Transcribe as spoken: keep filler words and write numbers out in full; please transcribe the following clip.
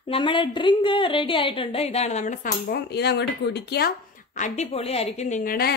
നമ്മുടെ drink ready ആയിട്ടുണ്ട്. ഇതാണ് നമ്മുടെ സംഭവം. ഇതങ്ങോട്ട് കുടിക്കുക, അടിപൊളിയായിരിക്കും നിങ്ങളുടെ.